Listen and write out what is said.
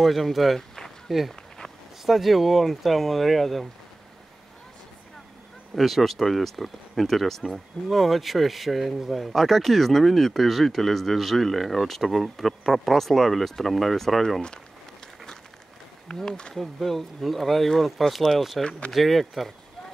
Ходим, да. И стадион там он рядом. Еще что есть тут интересное? Ну, а что еще, я не знаю. А какие знаменитые жители здесь жили, вот чтобы прославились прям на весь район? Ну, тут был район, прославился директор.